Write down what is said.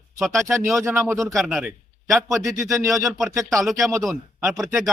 स्वतःच्या नियोजनामधून करणार आहे. त्याच पद्धतीचं नियोजन प्रत्येक तालुक्यामधून आणि प्रत्येक.